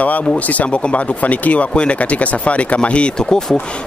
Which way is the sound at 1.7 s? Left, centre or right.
Left.